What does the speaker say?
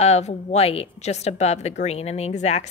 of white just above the green in the exact